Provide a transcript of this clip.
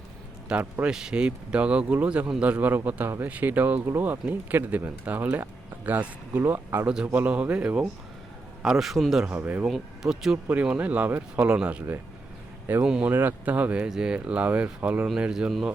তারপরে সেই ডগাগুলো যখন 10-12 পাতা হবে, সেই ডগাগুলো আপনি কেটে দেবেন। তাহলে গাছগুলো আরও ঝোপালো হবে এবং আরও সুন্দর হবে এবং প্রচুর পরিমাণে লাউয়ের ফলন আসবে। এবং মনে রাখতে হবে যে লাউয়ের ফলনের জন্য।